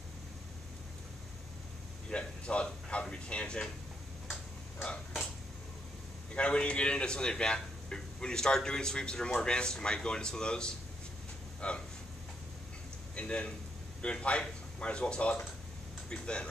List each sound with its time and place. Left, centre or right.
2.0 s speech: centre
6.3 s speech: centre
11.6 s a sound: centre
13.1 s a man's voice: centre